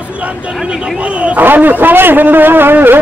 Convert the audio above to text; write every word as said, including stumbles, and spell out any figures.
हामी सबै हिन्दू हौँ।